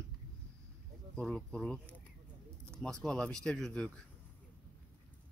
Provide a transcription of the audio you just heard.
Курулуп, курулуп, Москвалап иштеп жүрдүк.